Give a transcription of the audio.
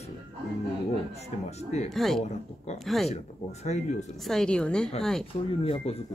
をしてまして、瓦とか柱とかを再利用する。再利用ね。はい。そういう都づく